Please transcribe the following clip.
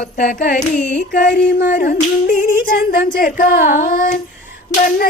കരി കരിമരുന്നുണ്ടിനി ചന്തം ചേർക്കാൻ. വർണ്ണ.